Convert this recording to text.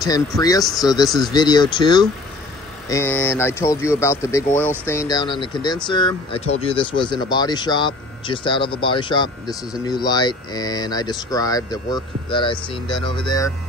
10 Prius. So this is video 2. And I told you about the big oil stain down on the condenser. I told you this was in a body shop, just out of a body shop. This is a new light, and I described the work that I've seen done over there.